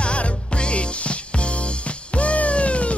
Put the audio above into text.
Out of reach. Woo!